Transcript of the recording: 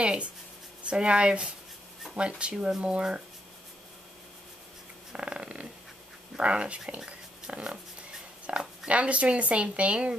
Anyways, so now I've went to a more brownish pink. I don't know. So now I'm just doing the same thing.